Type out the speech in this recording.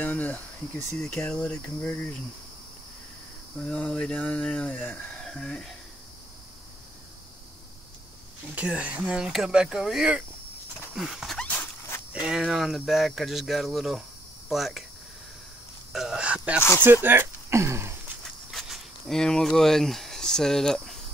Down to, you can see the catalytic converters and going all the way down in there like that. Alright. Okay, and then I come back over here. And on the back, I just got a little black baffle tip there. And we'll go ahead and set it up.